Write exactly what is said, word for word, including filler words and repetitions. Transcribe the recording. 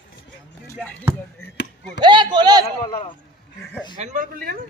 এ গোলে। হ্যান্ডবল করলি কেন?